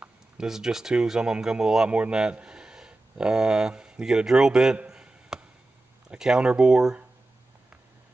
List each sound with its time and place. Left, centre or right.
0.0 s speech: centre
1.9 s speech: right
4.8 s a sound: centre
6.0 s speech: centre